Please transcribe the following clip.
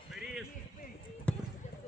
Вирішуй.